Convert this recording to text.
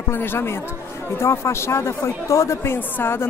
Planejamento. Então a fachada foi toda pensada.